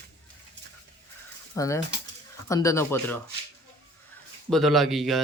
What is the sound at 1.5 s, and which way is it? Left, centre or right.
Speech, centre.